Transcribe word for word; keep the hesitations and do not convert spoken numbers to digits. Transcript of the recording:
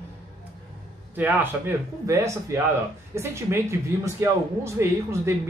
Você acha mesmo? Conversa fiada. Ó. Recentemente vimos que alguns veículos de